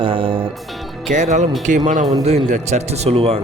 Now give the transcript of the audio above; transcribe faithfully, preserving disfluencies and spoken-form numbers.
கேரளாவில் முக்கியமான வந்து இந்த சர்ச்சு சொல்லுவாங்க.